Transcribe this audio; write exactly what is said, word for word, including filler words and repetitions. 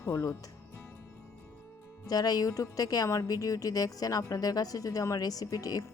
হলুদ। যারা ইউটিউব থেকে আমার ভিডিওটি দেখছেন, আপনাদের কাছে যদি আমার রেসিপিটি।